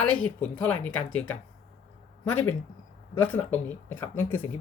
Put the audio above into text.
และเหตุผลเท่าไหร่ในการเจอกัน น่าจะเป็น ลักษณะตรงนี้นะครับนั่นคือสิ่งที่